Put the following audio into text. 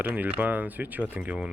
다른 일반 스위치 같은 경우는.